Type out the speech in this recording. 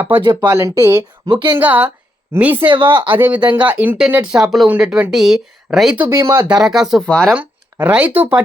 అప్పజెప్పాలంటే ముఖ్యంగా మీ సేవ, అదేవిధంగా ఇంటర్నెట్ షాపులో ఉండేటువంటి రైతు బీమా దరఖాస్తు ఫారం, రైతు.